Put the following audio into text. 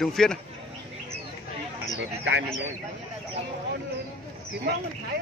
Đường phiên này. Rồi thì trai mình thôi.